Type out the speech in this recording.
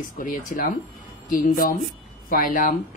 করিয়েছিলাম, কিংডম, ফাইলাম।